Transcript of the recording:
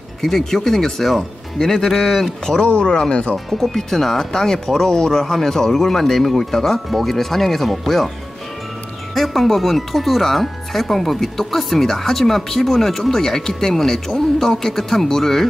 굉장히 귀엽게 생겼어요. 얘네들은 버러우를 하면서 코코피트나 땅에 버러우를 하면서 얼굴만 내밀고 있다가 먹이를 사냥해서 먹고요. 사육 방법은 토드랑 사육 방법이 똑같습니다. 하지만 피부는 좀 더 얇기 때문에 좀 더 깨끗한 물을